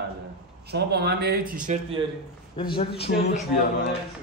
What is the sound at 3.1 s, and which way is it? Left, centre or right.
Speech, left.